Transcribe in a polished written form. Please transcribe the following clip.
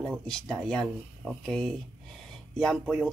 Ng isda yan. Okay. Yan po yung